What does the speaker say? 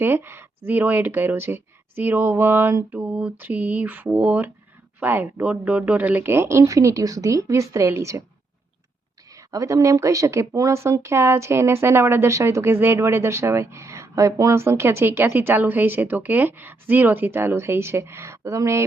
છે? Zero add કર્યો છે. 0, 1, 2, 3, 4, 5 dot dot dot, એટલે કે ઇન્ફિનિટિવ સુધી વિસ્તરેલી છે. હવે તમને એમ કહી શકે, પૂર્ણ સંખ્યા છે એને શેના વડે દર્શાવાય? તો કે ઝેડ વડે દર્શાવાય. હવે પૂર્ણ સંખ્યા છે એ ક્યાંથી ચાલુ થઈ છે? તો કે ઝીરોથી ચાલુ થઈ છે. તો તમને